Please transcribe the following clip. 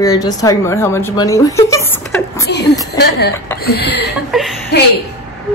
We were just talking about how much money we spent. Hey.